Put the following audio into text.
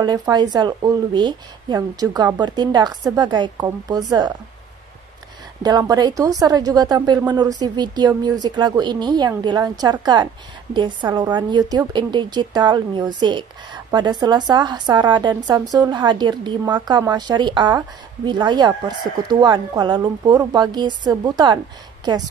Oleh Faizal Ulwi yang juga bertindak sebagai komposer. Dalam pada itu, Sarah juga tampil menerusi video muzik lagu ini yang dilancarkan di saluran YouTube In Digital Music. Pada Selasa, Sarah dan Samsul hadir di Mahkamah Syariah Wilayah Persekutuan Kuala Lumpur bagi sebutan kes.